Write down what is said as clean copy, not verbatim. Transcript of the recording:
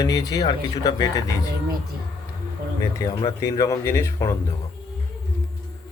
নিয়েছি আর কিছুটা বেটে দিয়েছি। মেথি। মেথি। আমরা তিন রকম জিনিস ফোড়ন দেবো।